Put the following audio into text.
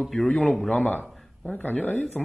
比如用了5张板，哎，感觉哎怎么。